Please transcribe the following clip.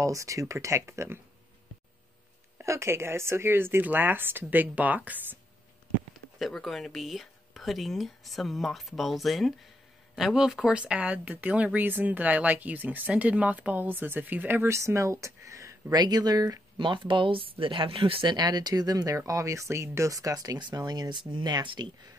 To protect them. Okay guys, so here's the last big box that we're going to be putting some mothballs in. And I will of course add that the only reason that I like using scented mothballs is if you've ever smelt regular mothballs that have no scent added to them, they're obviously disgusting smelling and it's nasty.